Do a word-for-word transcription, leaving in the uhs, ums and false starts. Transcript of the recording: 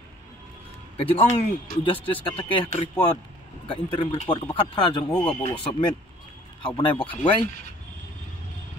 Kajing ong Justice kata ke report ka interim report ka bakat pra jong o ga bolo submit hau banai bakat wei.